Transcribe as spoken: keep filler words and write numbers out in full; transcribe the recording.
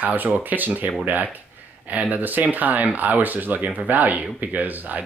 Casual kitchen table deck. And at the same time, I was just looking for value because I